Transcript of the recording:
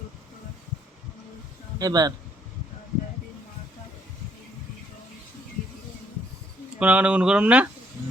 এবার কোনাকুনি গুণ করুম না?